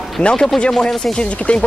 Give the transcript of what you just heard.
Não que eu podia morrer no sentido de que tem